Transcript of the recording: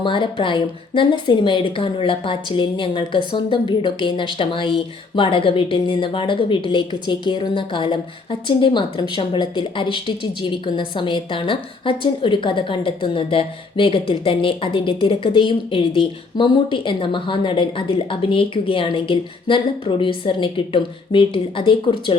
കൗമാരപ്രായം. നല്ല സിനിമ എടുക്കാനുള്ള പാച്ചിലിൽ ഞങ്ങൾക്ക് സ്വന്തം വീടൊക്കെ നഷ്ടമായി. വാടക വീട്ടിൽ നിന്ന് വാടക വീട്ടിലേക്ക് ചേക്കേറുന്ന കാലം. അച്ഛന്റെ മാത്രം ശമ്പളത്തിൽ അരിഷ്ടിച്ച് ജീവിക്കുന്ന സമയത്താണ് അച്ഛൻ ഒരു കഥ കണ്ടെത്തുന്നത്. വേഗത്തിൽ തന്നെ അതിന്റെ തിരക്കഥയും എഴുതി. മമ്മൂട്ടി എന്ന മഹാനടൻ അതിൽ അഭിനയിക്കുകയാണെങ്കിൽ നല്ല പ്രൊഡ്യൂസറിനെ കിട്ടും. വീട്ടിൽ അതേക്കുറിച്ചുള്ള